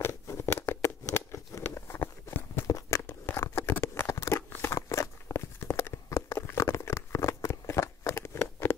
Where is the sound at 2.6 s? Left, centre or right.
Left.